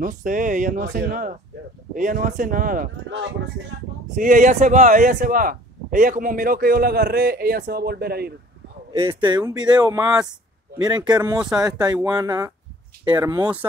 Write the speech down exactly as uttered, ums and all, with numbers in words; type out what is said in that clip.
No sé, ella no hace nada. Ella no hace nada. Sí, ella se va, ella se va. Ella como miró que yo la agarré, ella se va a volver a ir. Este, un video más. Miren qué hermosa esta iguana. Hermosa.